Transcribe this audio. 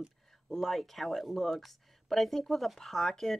like how it looks. But I think with a pocket,